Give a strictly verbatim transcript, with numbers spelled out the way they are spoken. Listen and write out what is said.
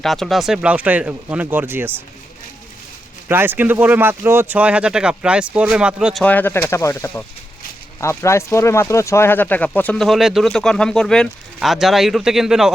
এটা আঁচলটা আছে, ব্লাউজটা অনেক গর্জিয়াস। প্রাইস কিন্তু পড়বে মাত্র ছয় হাজার টাকা। প্রাইস পড়বে মাত্র ছয় হাজার টাকা। চাপাও, এটা চাপাও। আর প্রাইস পড়বে মাত্র ছয় হাজার টাকা। পছন্দ হলে দ্রুত কনফার্ম করবেন। আর যারা ইউটিউব থেকে কিনবেন।